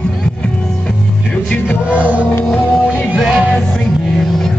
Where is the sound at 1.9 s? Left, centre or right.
Centre.